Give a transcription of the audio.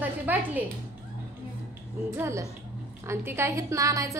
त्याची बाटली झालं. आणि ती काय हिथनं आणायचं.